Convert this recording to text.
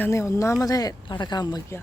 ഒന്നാമതേ നടക്കാൻ വയ്യ.